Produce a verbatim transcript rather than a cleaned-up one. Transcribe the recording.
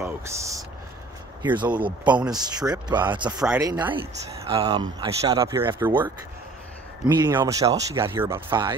Folks, here's a little bonus trip. Uh, it's a Friday night. Um, I shot up here after work, meeting El Michelle. She got here about five.